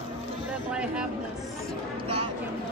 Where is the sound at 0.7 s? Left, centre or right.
Centre.